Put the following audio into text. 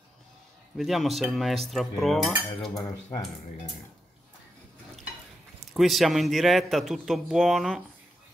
Vediamo se il maestro approva. È roba nostrana praticamente. Qui siamo in diretta, tutto buono.